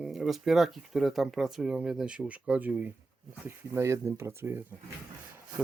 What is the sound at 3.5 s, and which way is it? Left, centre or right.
Speech, right.